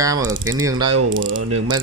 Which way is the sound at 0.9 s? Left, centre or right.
Right.